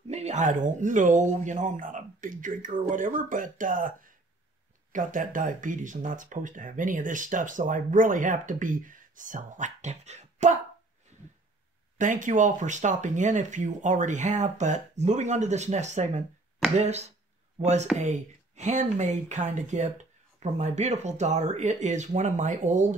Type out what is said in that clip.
Maybe, I don't know. You know, I'm not a big drinker or whatever, but got that diabetes. I'm not supposed to have any of this stuff, so I really have to be selective. But thank you all for stopping in if you already have. But moving on to this next segment, this was a handmade kind of gift from my beautiful daughter. It is one of my old